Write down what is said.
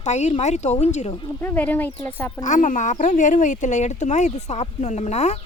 தயிர் மாதிரி துவஞ்சிரும். அப்புறம் வெறும் வயிற்றுல சாப்பிடணும். ஆமாம்மா. அப்புறம் வெறும் வயிற்றுல எடுத்துமா இது சாப்பிட்டுன்னு வந்தோம்னா.